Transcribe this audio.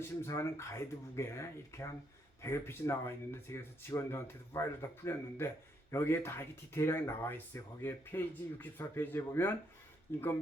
심사하는 가이드북에 이렇게 한 100여 페이지 나와 있는데 제가 그래서 직원들한테도 파일을 다 뿌렸는데 여기에 다 이렇게 디테일하게 나와 있어요. 거기에 페이지 64페이지에 보면 인건.